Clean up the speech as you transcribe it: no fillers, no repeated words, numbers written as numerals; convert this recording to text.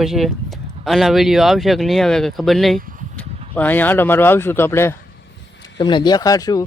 પછી આના વિડીયો આવશે કે નહીં આવે કે ખબર નહીં, પણ અહીંયા આટો મારો આવશું તો આપણે તમને દેખાડશું.